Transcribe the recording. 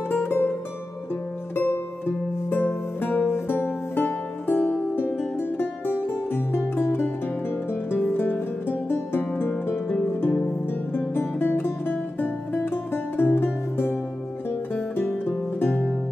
(no speech)